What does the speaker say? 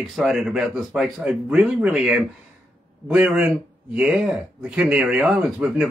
Excited about this, folks. I really, really am. We're in, yeah, the Canary Islands. We've never